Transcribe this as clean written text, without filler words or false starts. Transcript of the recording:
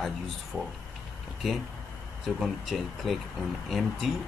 are used for. Okay, so we're going to click on MD.